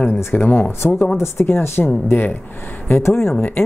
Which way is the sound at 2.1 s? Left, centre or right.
Left.